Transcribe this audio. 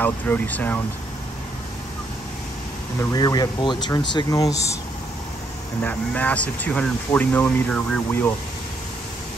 Throaty sound. In the rear, we have bullet turn signals and that massive 240 millimeter rear wheel.